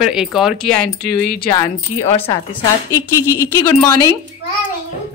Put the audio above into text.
फिर एक और की एंट्री हुई, जानकी, और साथ ही साथ इक्की की। इक्की, good morning.